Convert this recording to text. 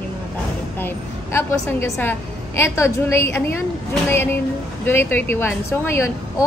Yung mga tao that time. Tapos hanggang sa, eto, July, ano yun? July, ano yun? July 31. So ngayon,